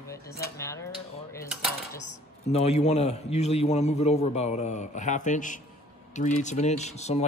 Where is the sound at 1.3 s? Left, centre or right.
Centre.